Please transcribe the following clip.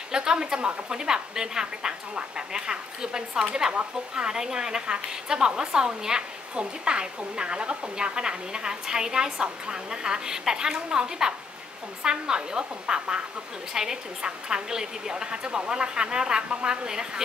แล้วก็มันจะเหมาะกับคนที่แบบเดินทางไปต่างจังหวัดแบบนี้ค่ะ คือเป็นซองที่แบบว่าพกพาได้ง่ายนะคะ จะบอกว่าซองเนี้ยผมที่ต่ายผมหนาแล้วก็ผมยาวขนาดนี้นะคะ ใช้ได้2ครั้งนะคะ แต่ถ้าน้องๆที่แบบผมสั้นหน่อยหรือว่าผมปะบะเผลอๆใช้ได้ถึง3ครั้งกันเลยทีเดียวนะคะ จะบอกว่าราคาน่ารักมากๆเลยนะคะ